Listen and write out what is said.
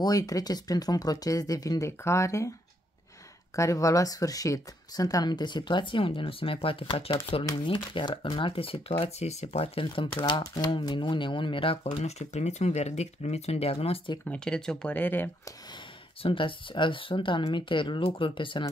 Voi treceți printr-un proces de vindecare care va lua sfârșit. Sunt anumite situații unde nu se mai poate face absolut nimic, iar în alte situații se poate întâmpla o minune, un miracol, nu știu, primiți un verdict, primiți un diagnostic, mai cereți o părere. Sunt anumite lucruri pe sănătate.